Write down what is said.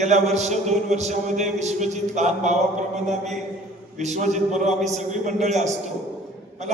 गेल्या वर्ष 2 वर्षामध्ये विश्वजित लहान भावाप्रमाणे आम्ही विश्वजित बरोबर आम्ही सगळी मंडळी असतो. मला.